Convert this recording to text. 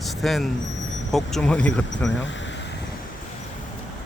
스탠 복주머니 같으네요.